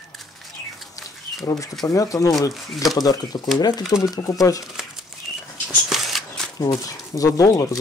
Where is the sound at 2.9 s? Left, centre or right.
Left.